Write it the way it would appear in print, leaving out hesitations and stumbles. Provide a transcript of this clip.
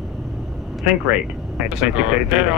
Sink rate. 2633.